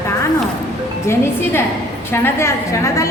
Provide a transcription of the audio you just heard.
ತಾನು ಜನಿಸಿದ ಕ್ಷಣದಲ್ಲಿ.